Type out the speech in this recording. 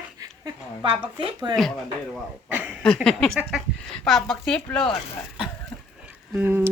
ปราบบักซิบเพิ่น เพราะมันได้ว่า ปราบบักซิบโลด อื